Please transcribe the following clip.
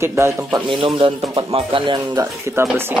Dari tempat minum dan tempat makan yang nggak kita bersihkan.